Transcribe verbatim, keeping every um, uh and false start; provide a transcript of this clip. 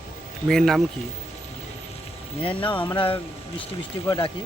মেয়ের নাম কি? মেয়ের নাম আমরা বৃষ্টি বৃষ্টি করে ডাকি।